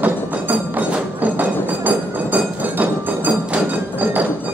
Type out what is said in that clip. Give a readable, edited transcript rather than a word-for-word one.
(no speech)